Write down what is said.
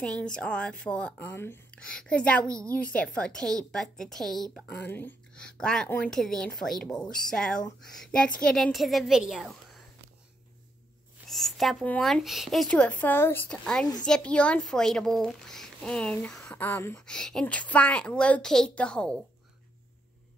Things are for, because that we used it for tape, but the tape got onto the inflatable. So let's get into the video. Step one is to at first unzip your inflatable and locate the hole.